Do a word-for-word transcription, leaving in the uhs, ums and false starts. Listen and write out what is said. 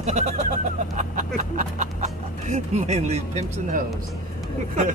Mainly pimps and hoes.